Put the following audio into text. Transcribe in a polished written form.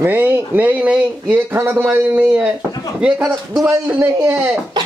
नहीं नहीं नहीं, ये खाना तुम्हारे लिए नहीं है, ये खाना तुम्हारे लिए नहीं है।